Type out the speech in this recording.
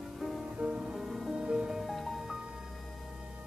(no speech)